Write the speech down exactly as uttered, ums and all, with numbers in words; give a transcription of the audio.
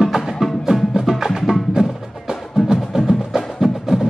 (no speech)